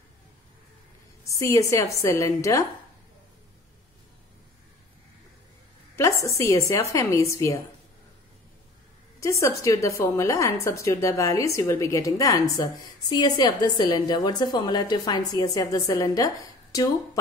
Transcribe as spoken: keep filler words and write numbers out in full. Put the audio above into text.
C S A of cylinder plus C S A of hemisphere. Just substitute the formula and substitute the values, you will be getting the answer. C S A of the cylinder. What's the formula to find C S A of the cylinder? two.